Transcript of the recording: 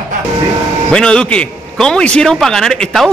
Bueno, Duque, ¿cómo hicieron para ganar? Estaba